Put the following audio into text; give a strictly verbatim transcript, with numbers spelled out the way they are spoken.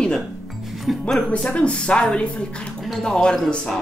Mina. Mano, eu comecei a dançar, eu olhei e falei, cara, como é da hora dançar.